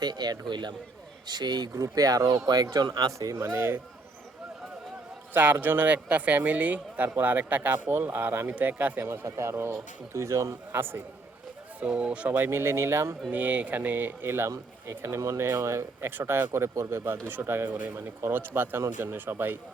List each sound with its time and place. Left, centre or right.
0.0 s a man's voice: right
1.7 s a man's voice: right
3.1 s speech: right
5.3 s speech: right
11.8 s speech: centre; by 13.1 s right
13.3 s speech: right